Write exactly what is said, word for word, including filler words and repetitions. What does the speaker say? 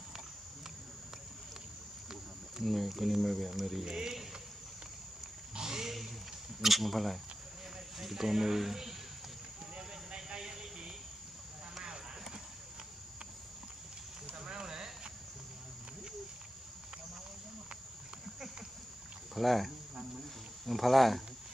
មើលគនេះមើលវាមើលរីមកផឡាពីមើលផឡាមកផឡា។